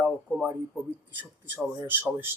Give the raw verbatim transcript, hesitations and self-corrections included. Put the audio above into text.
ও কুমারী প্রভৃতি শক্তিসমূহের সমষ্টি।